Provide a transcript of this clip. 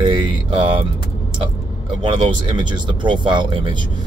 One of those images, the profile image.